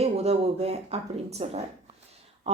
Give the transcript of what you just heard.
உதவுவேன் அப்படின்னு சொல்கிறார்.